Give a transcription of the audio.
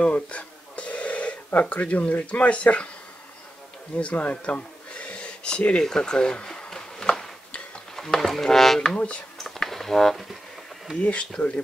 Вот. Аккордеон Вельтмастер. Не знаю, там серия какая. Можно развернуть. Есть что ли?